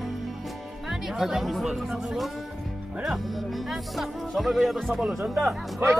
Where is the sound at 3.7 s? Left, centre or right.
Centre.